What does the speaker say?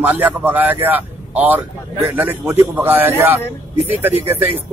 माल्या को भगाया गया और ललित मोदी को भगाया गया। इसी तरीके से इसको।